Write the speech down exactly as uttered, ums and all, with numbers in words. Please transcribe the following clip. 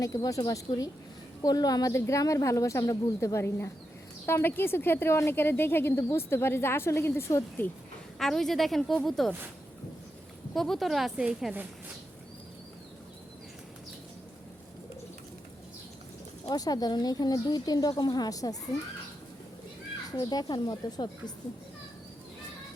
অনেকে বসবাস করি, করলেও আমাদের গ্রামের ভালোবাসা আমরা ভুলতে পারি না। তো আমরা কিছু ক্ষেত্রে অনেকের দেখে কিন্তু বুঝতে পারি যে আসলে কিন্তু সত্যি। আর ওই যে দেখেন কবুতর, কবুতরও আছে এখানে, অসাধারণ। এখানে দুই তিন রকম হাঁস আছে, দেখার মতো সব কিছু।